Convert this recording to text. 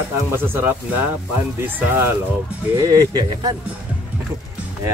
Ang masasarap na pandesal. Okay, ayan.